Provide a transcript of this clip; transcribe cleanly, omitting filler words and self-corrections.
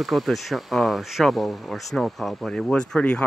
Took out the shovel or snowplow, but it was pretty hard.